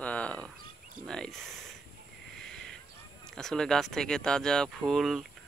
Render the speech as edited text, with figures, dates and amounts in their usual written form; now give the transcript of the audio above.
Nice. আসলে গাছ থেকে তাজা ফুল।